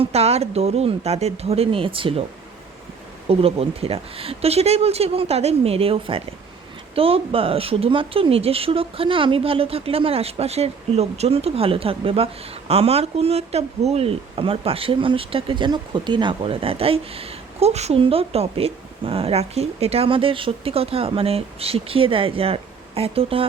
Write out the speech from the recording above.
তার দরুন তাদের ধরে নিয়েছিল উগ্রপন্থীরা। তো সেটাই বলছি, এবং তাদের মেরেও ফেলে। তো শুধুমাত্র নিজের সুরক্ষা না, আমি ভালো থাকলে আমার আশপাশের লোকজনও তো ভালো থাকবে, বা আমার কোনো একটা ভুল আমার পাশের মানুষটাকে যেন ক্ষতি না করে দেয়। তাই খুব সুন্দর টপিক রাখি, এটা আমাদের সত্যি কথা মানে শিখিয়ে দেয় যে এতটা।